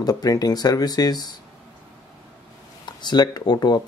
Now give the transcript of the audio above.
The printing services, select auto.